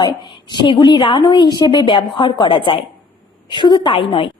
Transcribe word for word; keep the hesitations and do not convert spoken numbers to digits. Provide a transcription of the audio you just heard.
সেগুলি রানওয়ে হিসেবে ব্যবহার করা যায়। শুধু তাই নয়।